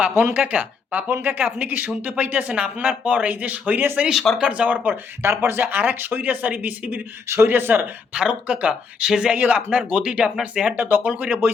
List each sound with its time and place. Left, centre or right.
0.3 s speech: right
4.1 s speech: centre
4.4 s speech: centre
5.2 s speech: right
7.3 s speech: right
8.1 s speech: centre
9.3 s speech: right
10.8 s speech: right